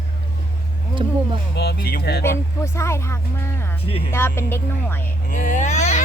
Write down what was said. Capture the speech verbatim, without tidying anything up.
ชมพู่บ่ สีชมพู เป็นผู้ชายทักมาแต่ว่าเป็นเด็กหน่อย อืม